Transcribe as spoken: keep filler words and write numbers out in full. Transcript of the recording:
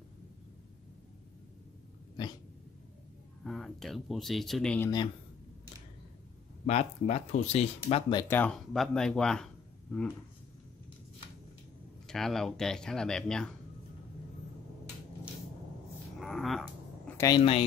Đây. À, chữ Fuji số đen anh em. Bát bát Fuji, bát đề cao, bát Daiwa. Ừ. Khá là ok, khá là đẹp nha. Đó. Cây này.